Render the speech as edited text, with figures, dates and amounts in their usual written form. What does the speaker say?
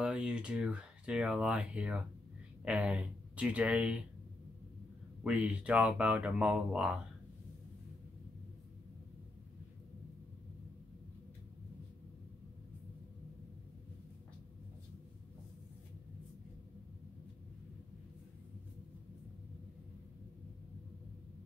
Hello YouTube, DLI here, and today we talk about the Mola.